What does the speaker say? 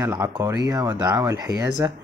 العقارية ودعاوى الحيازة.